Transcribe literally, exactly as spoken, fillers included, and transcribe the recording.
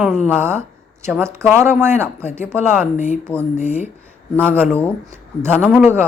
చమత్కారమైన ప్రతిఫలాన్ని పొంది నగలు ధనములుగా.